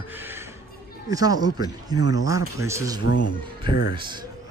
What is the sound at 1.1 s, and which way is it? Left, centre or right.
A man's voice, centre.